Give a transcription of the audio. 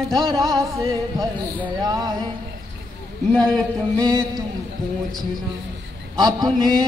धरा से भर गया है। नरक में तुम पूछना अपने।